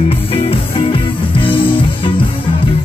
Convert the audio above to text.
(no speech)